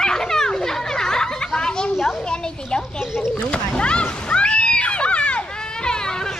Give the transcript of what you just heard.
Rồi em giỡn Ken đi, chị giỡn Ken. Đúng rồi.